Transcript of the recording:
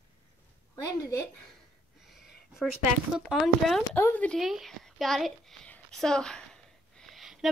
Landed it. First backflip on ground of the day. Got it. So.